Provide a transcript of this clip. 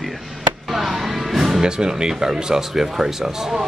I guess we don't need barbecue sauce, we have curry sauce.